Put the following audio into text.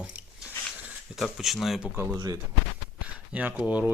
І так починаю поки ложити. Ніякого.